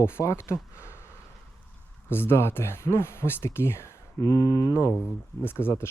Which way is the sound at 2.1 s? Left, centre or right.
Left.